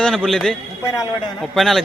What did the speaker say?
బుల్లిది? 34. 34.